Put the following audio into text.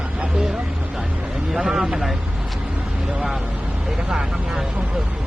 โอเคครับ แล้วเรา ไม่อะไร ไม่ได้ว่าอะไร เอกสารทำงานช่วงเคอร์ฟิว